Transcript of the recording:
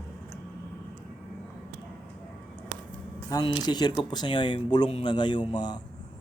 Ang share ko po sa inyo ay bulong na gayuma.